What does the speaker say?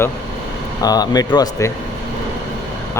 Metro असते.